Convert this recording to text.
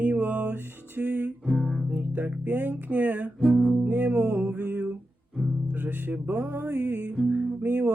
Miłości nikt tak pięknie nie mówił, że się boi miłości.